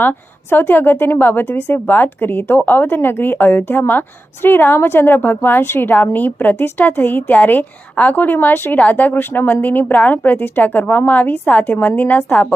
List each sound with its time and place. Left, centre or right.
0.0 s a woman's voice: left